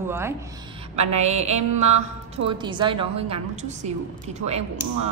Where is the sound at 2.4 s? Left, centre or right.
Centre.